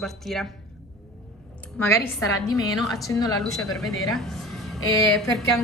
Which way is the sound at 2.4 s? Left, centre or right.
Centre.